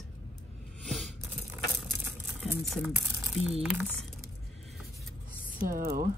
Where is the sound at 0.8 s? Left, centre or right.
Centre.